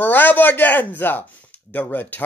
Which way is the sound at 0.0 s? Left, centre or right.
Left.